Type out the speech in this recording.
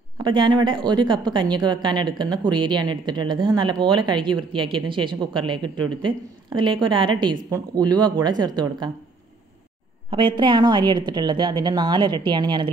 അപ്പോൾ ഞാനിവിടെ ഒരു കപ്പ് കഞ്ഞിയൊക്കെ വെക്കാൻ എടുക്കുന്ന കുറിയരിയാണ് എടുത്തിട്ടുള്ളത്. നല്ലപോലെ കഴുകി വൃത്തിയാക്കിയതിന് ശേഷം കുക്കറിലേക്ക് ഇട്ട് കൊടുത്ത് അതിലേക്ക് ഒരു അര ടീസ്പൂൺ ഉലുവ കൂടെ ചേർത്ത് കൊടുക്കാം. അപ്പോൾ എത്രയാണോ അരി എടുത്തിട്ടുള്ളത് അതിന്റെ നാലിരട്ടിയാണ് ഞാനതിൽ.